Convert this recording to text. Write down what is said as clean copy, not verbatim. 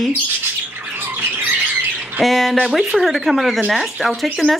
And I wait for her to come out of the nest. I'll take the nest.